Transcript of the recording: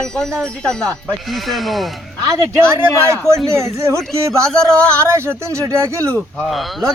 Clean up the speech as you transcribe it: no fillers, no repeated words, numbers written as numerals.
কম দামে দিতাম না। ভাই কি সেনো? আরে। আরে ভাই, কই নে যে হুটকি বাজার 250-300 টাকা কিলো। হ্যাঁ।